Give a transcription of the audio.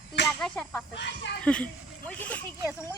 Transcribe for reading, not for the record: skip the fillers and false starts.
তুই আগাইস আর পাশে। মুই কিন্তু ঠিকই আছে, মুই।